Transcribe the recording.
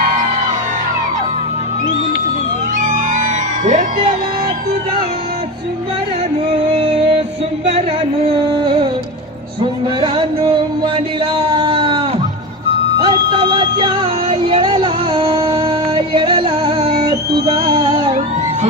हे देवा तुझा सुंदरानो सुंदरानो सुंदरानो मांडीला तवाच्या येळला येळला तुझा.